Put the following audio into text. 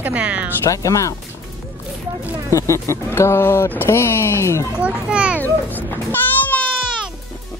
Them out. Strike them out. Go team. Go team.